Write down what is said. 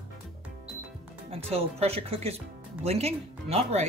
Until pressure cooker's blinking, not rice.